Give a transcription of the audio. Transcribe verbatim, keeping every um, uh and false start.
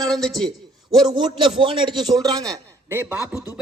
நடந்துச்சு. ஒரு வீட்டுல போன் அடிச்சு சொல்றாங்க, டேய் பாப்பு.